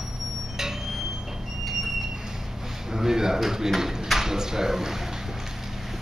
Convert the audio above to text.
Well, maybe that worked, maybe it didn't. Let's try it one more time.